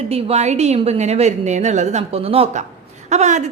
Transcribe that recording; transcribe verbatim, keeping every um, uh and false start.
Divide ചെയ്യുമ്പോൾ ഇങ്ങനെ വരുന്നതെന്നുള്ളത് നമുക്കൊന്ന് നോക്കാം. അപ്പോൾ ആദ്യത്തെ.